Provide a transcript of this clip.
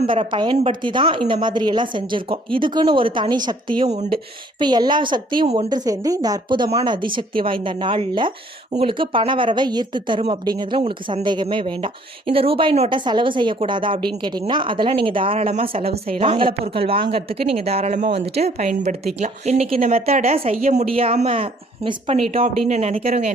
நம்பரை பயன்படுத்தி தான் இந்த மாதிரி எல்லாம் செஞ்சுருக்கோம். இதுக்குன்னு ஒரு தனி சக்தியும் உண்டு. இப்போ எல்லா சக்தியும் ஒன்று சேர்ந்து இந்த அற்புதமான அதிசக்தி வாய்ந்த நாளில் உங்களுக்கு பண வரவை ஈர்த்து தரும் அப்படிங்கிறதுல உங்களுக்கு சந்தேகமே வேண்டாம். இந்த ரூபாய் நோட்டை செலவு செய்யக்கூடாதா அப்படின்னு கேட்டிங்கன்னா அதெல்லாம் நீங்கள் தாராளமாக செலவு செய்யலாம். மங்கள பொருட்கள் வாங்குறதுக்கு நீங்கள் தாராளமாக வந்துட்டு பயன்படுத்திக்கலாம். இன்றைக்கி இந்த மெத்தடை செய்ய முடியாமல் மிஸ் பண்ணிட்டோம் அப்படின்னு நினைக்கிறவங்க.